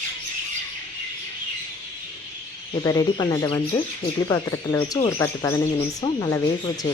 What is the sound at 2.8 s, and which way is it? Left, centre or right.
Speech, centre.